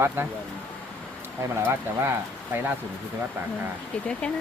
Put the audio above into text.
วัดนะ ไปมาหลายวัดแต่ว่าไปล่าสุดคือไปวัดป่าคา ปิดด้วยแค่นั้น